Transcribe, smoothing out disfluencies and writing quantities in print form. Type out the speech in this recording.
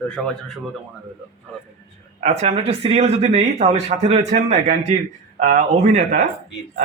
তো সবার জন্য শুভকামনা রইল, ভালো থাকবেন সবাই। আচ্ছা, আমরা একটু সিরিয়াল যদি নেই তাহলে সাথে রয়েছেন গানটির অভিনেতা।